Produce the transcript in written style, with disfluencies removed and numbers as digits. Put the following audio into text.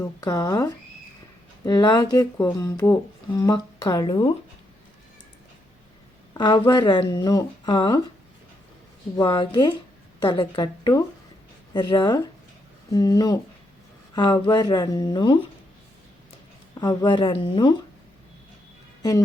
ಕ ಲಾಗೆ ಕೊಂಬು ಮಕ್ಕಳು. ಅವರನ್ನು ಅ ವಾಗೆ ತಲೆಕಟ್ಟು ರ ನು ಅವರನ್ನು ಅವರನ್ನು.